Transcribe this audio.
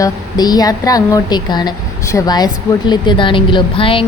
ഈ യാത്ര അങ്ങോട്ടേക്കാണ്. ഷവായ സ്പോട്ടിലെത്തിയതാണെങ്കിലോ.